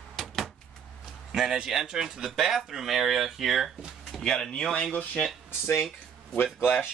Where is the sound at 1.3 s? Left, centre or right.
Centre.